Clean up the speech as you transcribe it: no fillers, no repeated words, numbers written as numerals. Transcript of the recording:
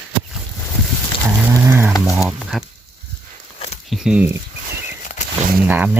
หมอบครับ ตัวงาม.